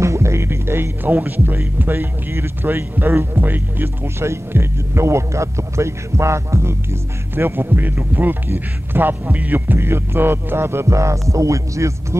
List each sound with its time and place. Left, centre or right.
0.0 s music: right
1.8 s speech: right
9.8 s speech: right